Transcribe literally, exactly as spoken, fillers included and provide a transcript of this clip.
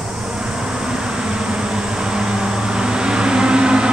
(no speech)